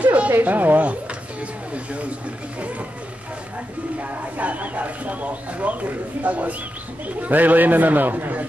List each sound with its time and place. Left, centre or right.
0.0 s a sound: right
0.4 s a man's voice: right
4.0 s a man's voice: right